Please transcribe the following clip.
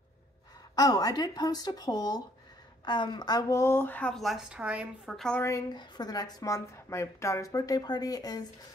Oh, I did post a poll. I will have less time for coloring for the next month. My daughter's birthday party is